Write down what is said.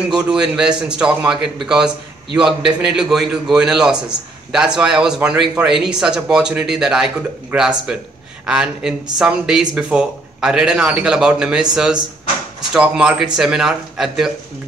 Go to invest in stock market because you are definitely going to go in a losses. That's why I was wondering for any such opportunity that I could grasp it. And in some days before, I read an article about Nimesh sir's stock market seminar at the